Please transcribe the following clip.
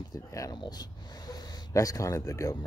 The animals. That's kind of the government.